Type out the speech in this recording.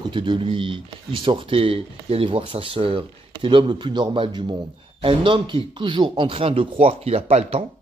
Côté de lui, il sortait, il allait voir sa sœur. C'était l'homme le plus normal du monde. Un homme qui est toujours en train de croire qu'il n'a pas le temps.